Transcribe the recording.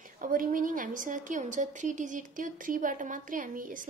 अब रिमेनिङ हामीसँग के हुन्छ? 3 डिजिट थियो, 3बाट मात्रै हामी यसलाई।